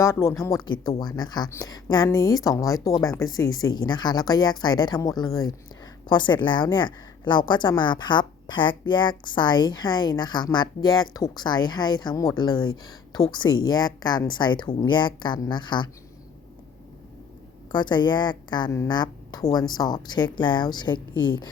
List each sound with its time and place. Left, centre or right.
0.0 s a woman's voice: centre
17.7 s a woman's voice: centre